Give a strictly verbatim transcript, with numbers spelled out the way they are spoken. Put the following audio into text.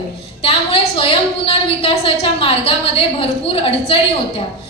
त्यामुळे स्वयं पुनर्विकासाच्या मार्गामध्ये भरपूर अडचणी होत्या.